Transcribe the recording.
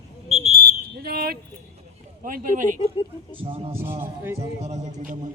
Point Parbhani. छान असा जाणता राजा क्रीडा मंडळ.